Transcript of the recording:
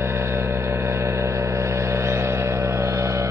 (no speech)